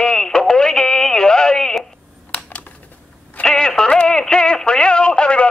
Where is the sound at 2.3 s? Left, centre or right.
Left.